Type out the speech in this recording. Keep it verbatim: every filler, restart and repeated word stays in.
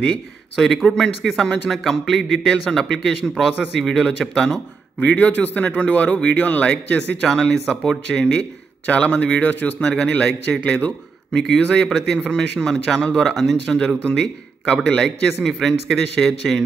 So ఈ రిక్రూట్మెంట్స్కి సంబంధించిన complete details and application process ఈ వీడియోలో చెప్తాను. వీడియో చూస్తున్నటువంటి వారు వీడియోని లైక్ చేసి ఛానల్ని సపోర్ట్ చేయండి. చాలామంది వీడియోస్ చూస్తున్నారు కానీ లైక్ చేయట్లేదు. మీకు యూజ్ అయ్యే ప్రతి ఇన్ఫర్మేషన్ మన ఛానల్ ద్వారా అందించడం జరుగుతుంది. కాబట్టి లైక్ చేసి మీ ఫ్రెండ్స్కి అయితే షేర్ చేయండి.